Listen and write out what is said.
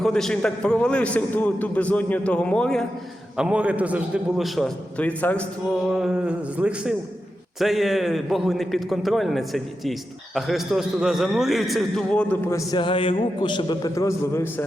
Виходить, що він так провалився в ту безодню того моря, а море то завжди було що? То є царство злих сил. Це є Богу непідконтрольне це дійство. А Христос туди занурюється в ту воду, простягає руку, щоб Петро зловився.